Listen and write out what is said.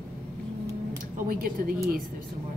When we get to the yeast, there's some more.